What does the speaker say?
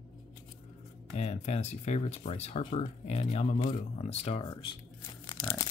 And fantasy favorites, Bryce Harper and Yamamoto on the Stars. All right,